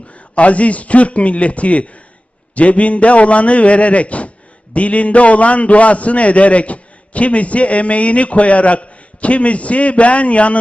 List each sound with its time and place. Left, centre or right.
0.1 s a man's voice: left